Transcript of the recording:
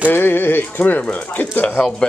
Hey, hey, hey, hey, come here a minute. Get the hell back.